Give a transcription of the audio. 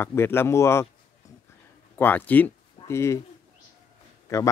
Đặc biệt là mùa quả chín thì các bạn.